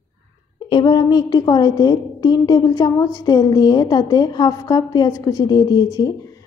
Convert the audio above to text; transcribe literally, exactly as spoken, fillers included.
এবার আমি একটি কড়াইতে তিন টেবিল চামচ তেল দিয়ে তাতে হাফ কাপ পেঁয়াজ কুচি দিয়ে দিয়েছি।